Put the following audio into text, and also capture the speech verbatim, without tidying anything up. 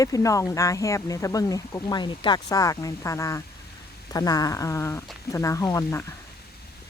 พี่น้องนาแฮบเนี่ยถ้าเบิ่งนี่กกไม้นี่กากซากนี่ธนาธนาอ่าธนาฮอนน่ะ